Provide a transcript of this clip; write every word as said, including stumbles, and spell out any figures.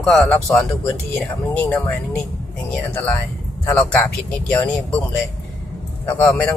ก็รับสอนทุกพื้นที่นะครับนิ่งๆนะไม้นิ่งๆอย่างเงี้ยอันตราย ถ้าเรากะผิดนิดเดียวนี่บึ้มเลย แล้วก็ไม่ต้อง